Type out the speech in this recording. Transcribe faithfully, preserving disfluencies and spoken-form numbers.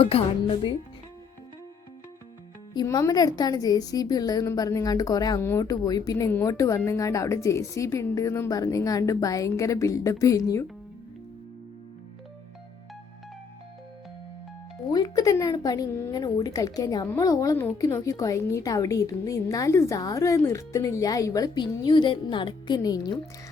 കാണുന്നത്. ഇമ്മമ്മയുടെ അടുത്താണ് J C B ഉള്ളതെന്നും പറഞ്ഞെങ്ങാണ്ട് കുറേ അങ്ങോട്ട് പോയി. പിന്നെ ഇങ്ങോട്ട് വന്നെങ്ങാണ്ട് അവിടെ J C B ഉണ്ട് എന്നും പറഞ്ഞെങ്ങാണ്ട് ഭയങ്കര ബിൽഡപ്പ് കഴിഞ്ഞു. ഓൾക്ക് തന്നെയാണ് പണി ഇങ്ങനെ ഓടി കളിക്കാൻ. നമ്മൾ ഓളെ നോക്കി നോക്കി കുഴങ്ങിയിട്ട് അവിടെ ഇരുന്ന്. എന്നാലും സാറും അത് നിർത്തണില്ല. ഇവള് പിന്നെയും ഇത് നടക്കുന്നഞ്ഞു.